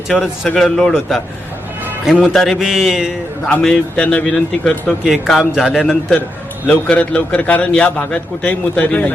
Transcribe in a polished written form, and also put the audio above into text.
याच्यावरच सगळं लोड होता. हे मुतारी बी आम्ही त्यांना विनंती करतो की हे काम झाल्यानंतर लवकरात लवकर, कारण या भागात कुठेही मुतारी नाही.